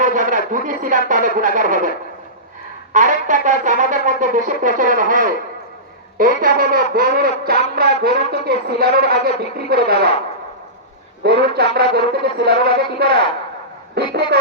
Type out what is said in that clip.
যাবে না। যদি ছিলান তাহলে গুনাহগার হবে। আরেকটা কাজ আমাদের মধ্যে বেশি প্রচলন হয়, এইটা হলো গরুর চামড়া গরু থেকে সিলানোর আগে বিক্রি করে দেওয়া। গরুর চামড়া গরু থেকে সিলানোর আগে কি করা? বিক্রি।